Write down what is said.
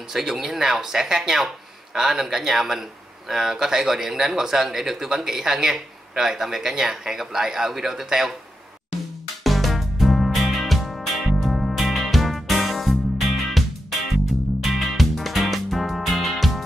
Sử dụng như thế nào sẽ khác nhau. Nên cả nhà mình có thể gọi điện đến Hoàng Sơn để được tư vấn kỹ hơn nha. Rồi, tạm biệt cả nhà, hẹn gặp lại ở video tiếp theo.